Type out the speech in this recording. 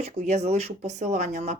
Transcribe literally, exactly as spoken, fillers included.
Я залишу посилання на